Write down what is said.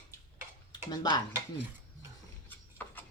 มันหวาน